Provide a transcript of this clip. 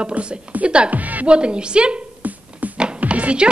Вопросы. Итак, вот они все. И сейчас